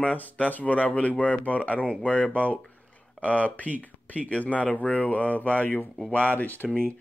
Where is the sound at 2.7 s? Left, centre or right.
Left.